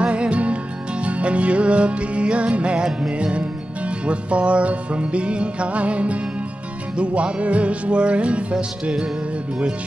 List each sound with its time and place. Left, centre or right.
0.0 s music: right